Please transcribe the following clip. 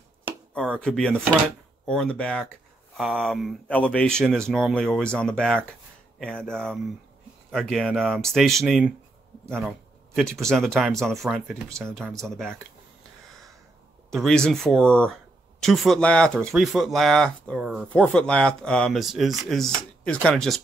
Or it could be in the front or in the back. Elevation is normally always on the back. And again, stationing, I don't know, 50% of the time is on the front, 50% of the time is on the back. The reason for 2-foot lath or 3-foot lath or 4-foot lath is kind of just